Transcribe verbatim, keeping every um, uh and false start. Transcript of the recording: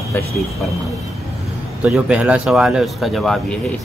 तशरीफ़ फरमा। तो जो पहला सवाल है उसका जवाब ये है। इस।